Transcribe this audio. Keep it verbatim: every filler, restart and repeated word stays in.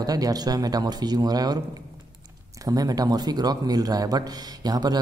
होता है, that's why metamorphism हो रहा है और हमें मेटामॉर्फिक रॉक मिल रहा है। बट यहाँ पर।